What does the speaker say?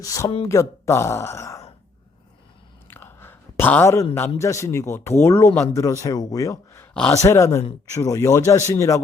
섬겼다. 바알은 남자신이고 돌로 만들어 세우고요. 아세라는 주로 여자신이라고.